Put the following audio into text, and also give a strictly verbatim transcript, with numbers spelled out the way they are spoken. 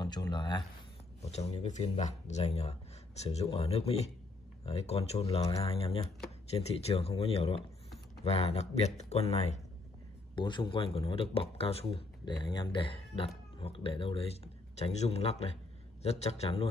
Control lờ a, một trong những cái phiên bản dành ở sử dụng ở nước Mỹ. Đấy, Control lờ a anh em nhé. Trên thị trường không có nhiều đâu ạ. Và đặc biệt con này bốn xung quanh của nó được bọc cao su để anh em để đặt hoặc để đâu đấy tránh rung lắc đây, rất chắc chắn luôn.